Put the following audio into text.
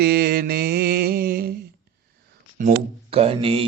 தேனே முக்கனி.